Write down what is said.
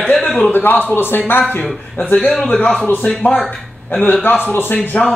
Identical to the Gospel of St. Matthew, and it's identical to the Gospel of St. Mark, and the Gospel of St. John.